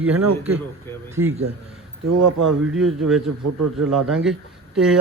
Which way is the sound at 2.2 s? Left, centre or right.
Right.